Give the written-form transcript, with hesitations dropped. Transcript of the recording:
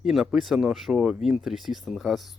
І написано, що Wind Resistant Gas.